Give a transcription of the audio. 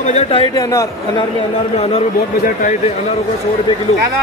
बाजार टाइट है। अनार, अनार में, अनार में, अनार में बहुत बाजार टाइट है। अनारों को 100 रुपये किलो।